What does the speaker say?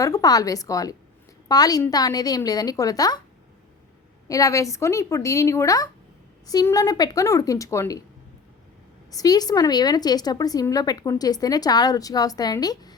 వరకు పాలు వేసుకోవాలి. పాలు ఇంత అనేది ఏం లేదండి కొలత. ఇలా వేసేసుకొని ఇప్పుడు దీనిని కూడా సిమ్లోనే పెట్టుకొని ఉడికించుకోండి. స్వీట్స్ మనం ఏవైనా చేసేటప్పుడు సిమ్లో పెట్టుకుని చేస్తేనే చాలా రుచిగా వస్తాయండి.